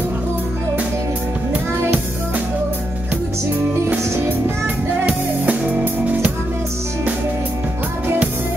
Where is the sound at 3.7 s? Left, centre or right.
Right.